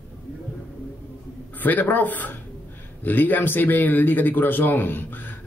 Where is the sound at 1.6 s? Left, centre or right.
Left.